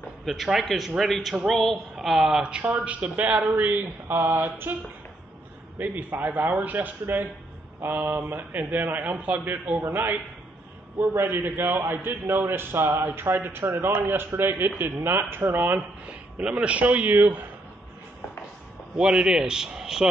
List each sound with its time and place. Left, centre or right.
0.2 s a man's voice: centre; by 4.7 s right
5.8 s a man's voice: right
18.9 s a man's voice: centre